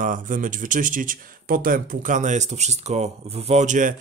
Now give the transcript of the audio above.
Wymyć, wyczyścić. Potem płukane jest to wszystko w wodzie.